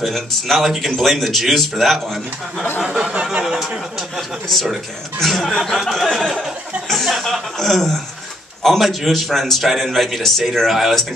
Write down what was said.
It's not like you can blame the Jews for that one. Sort of can. All my Jewish friends try to invite me to Seder. I always think